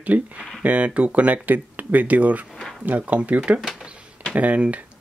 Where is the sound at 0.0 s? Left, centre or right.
Right.